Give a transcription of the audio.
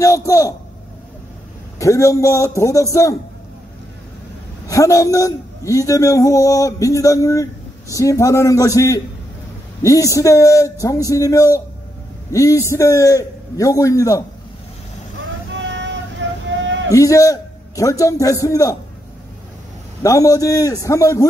없고 궤변과 도덕성 하나 없는 이재명 후보와 민주당을 심판하는 것이 이 시대의 정신이며 이 시대의 요구입니다. 이제 결정됐습니다. 나머지 3월 9일.